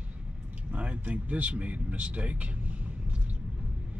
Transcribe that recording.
I think this made a mistake.